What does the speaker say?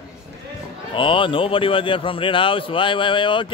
Oh, nobody was there from Red House. Why? Okay.